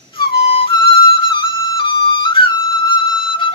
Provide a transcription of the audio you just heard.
(no speech)